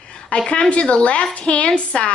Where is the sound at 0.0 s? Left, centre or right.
Left.